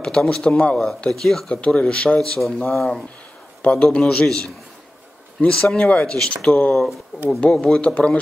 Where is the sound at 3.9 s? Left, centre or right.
Centre.